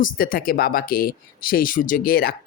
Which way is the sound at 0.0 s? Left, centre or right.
Left.